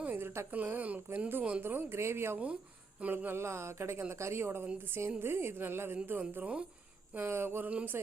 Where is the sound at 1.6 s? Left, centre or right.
Right.